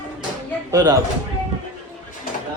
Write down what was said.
हो राव.